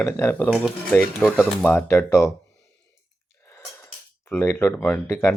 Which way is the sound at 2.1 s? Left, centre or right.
Left.